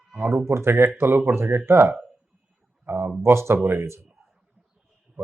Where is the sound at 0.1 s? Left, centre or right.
Right.